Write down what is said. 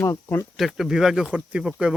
Contract বিভাগীয় কর্তৃপক্ষ এবং।